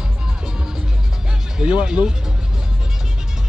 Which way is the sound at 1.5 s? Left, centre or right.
Right.